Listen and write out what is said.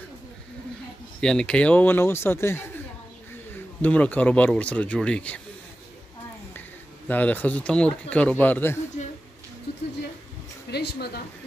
یعنی که یوه ونه وساتې دومره کاروبار ورسره جوړیږي. دا د ښځو تم ورکې کاروبار دی. Tutucu. Güneşmadan.